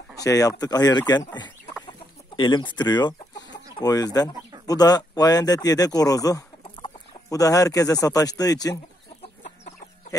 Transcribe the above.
Şey yaptık ayırırken elim titriyor. O yüzden. Bu da Wyandotte yedek horozu. Bu da herkese sataştığı için.